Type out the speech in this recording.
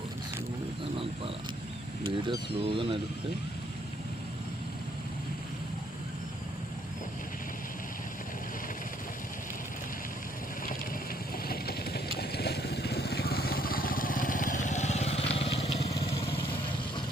స్లోగా నడపాలి. వీడియో స్లోగా నడిపితే.